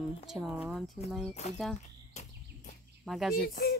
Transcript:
ჩემმა მამამთილმა იყიდა. მაგაზეც.